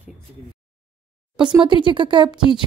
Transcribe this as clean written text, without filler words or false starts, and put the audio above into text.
Посмотрите, какая птичка.